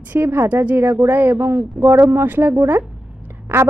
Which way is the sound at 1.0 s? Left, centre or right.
Right.